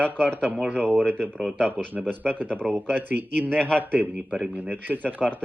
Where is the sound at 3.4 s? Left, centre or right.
Centre.